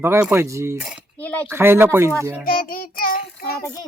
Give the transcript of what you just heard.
बघायला पाहिजे. खायला इलायची छान असा वास पाहिजे. येतो. आता घे.